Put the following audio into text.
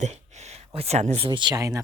Оця незвичайна.